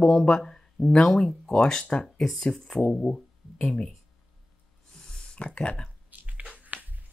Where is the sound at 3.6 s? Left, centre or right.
Centre.